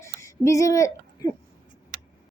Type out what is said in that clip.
Bizim.